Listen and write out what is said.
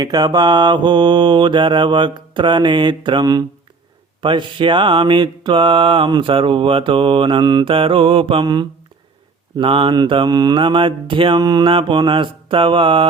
अनेकबाहूदरवक्त्रनेत्रं पश्यामि त्वां सर्वतोऽनन्तरूपं नान्तं न मध्यं न पुनस्तवा।